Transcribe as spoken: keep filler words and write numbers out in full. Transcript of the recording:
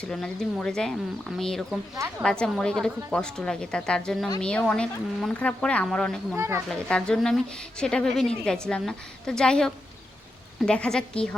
না, যদি মরে যায়, আমি এরকম বাচ্চা মরে গেলে খুব কষ্ট লাগে। তা তার জন্য মেয়েও অনেক মন খারাপ করে, আমারও অনেক মন খারাপ লাগে, তার জন্য আমি সেটা ভেবে নিতে চাইছিলাম না। তো যাই হোক, দেখা যাক কী হয়।